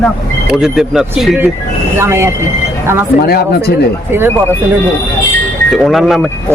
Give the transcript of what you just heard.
অজিত দেবনাথ শিল্পী জামাই আর কি, আমার ছেলে। মানে আপনার ছেলে? ছেলে, বড় ছেলে বউ। ওনার নামে।